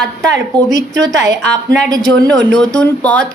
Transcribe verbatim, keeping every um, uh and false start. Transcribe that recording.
আত্মার পবিত্রতায় আপনার জন্য নতুন পথ।